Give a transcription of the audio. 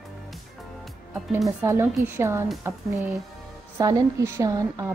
अपने मसालों की शान, अपने सालन की शान आप।